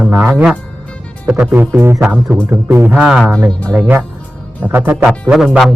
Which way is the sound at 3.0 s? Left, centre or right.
Centre.